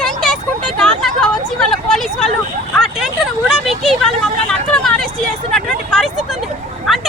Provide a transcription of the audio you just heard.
Tent వేసుకుంటే దారుణంగా వచ్చి వాళ్ళ పోలీస్ వాళ్ళు ఆ టెంట్ ను కూడా బిక్కి ఇవాళ మమ్మల్ని అక్రమ అరెస్ట్ చేస్తున్నటువంటి పరిస్థితి ఉంది. అంటే.